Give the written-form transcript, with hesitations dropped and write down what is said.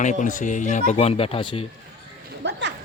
પાણી પણ છે, અહીંયા ભગવાન બેઠા છે.